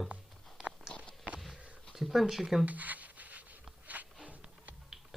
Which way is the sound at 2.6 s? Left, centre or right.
Right.